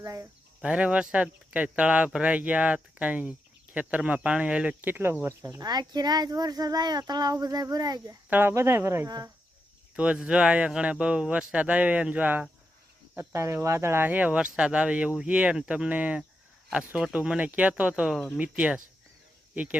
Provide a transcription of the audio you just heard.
ભારે વરસાદ, કઈ તળાવ ભરાઈ ગયા, કઈ ખેતરમાં પાણી આવેલું, કેટલો વરસાદ? આખી રાત વરસાદ આવ્યો, તળાવ બધા ભરાઈ ગયા. તળાવ બધા ભરાઈ ગયા. તો જ જો અહીંયા ઘણે બહુ વરસાદ આવ્યો ને જો આ અત્યારે વાદળા છે, વરસાદ આવે એવું છે. ને તમને આ સોટું મને કહેતો હતો મિત્યાસ એ કે.